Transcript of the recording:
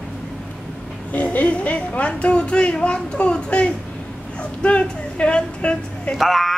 1 2 3 1 2 3 1 2 3 1 2 3。得啦。